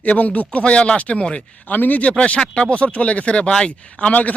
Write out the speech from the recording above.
এবং দুঃখ পাইয়া লাস্টে মরে। আমি নিজে প্রায় 7টা বছর চলে গেছে রে ভাই, আমার কাছে।